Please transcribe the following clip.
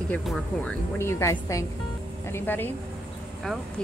Give more corn. What do you guys think? Anybody? Oh, he